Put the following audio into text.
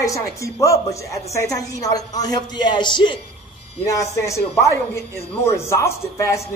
Trying to keep up, but at the same time, you eating all this unhealthy ass shit. You know what I'm saying? So your body gonna get is more exhausted faster.